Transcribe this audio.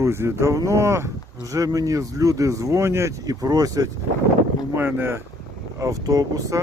Друзі, давно вже мені люди дзвонять і просять у мене автобуса.